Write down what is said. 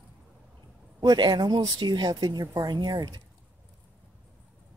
What animals do you have in your barnyard?